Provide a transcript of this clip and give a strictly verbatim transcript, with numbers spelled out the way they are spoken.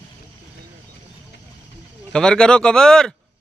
Cover करो cover.